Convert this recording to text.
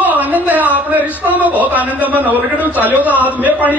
आनंद है, अपने रिश्ता में बहुत आनंद है। मैं नवलगढ़ में चालियो था, आज मैं पानी।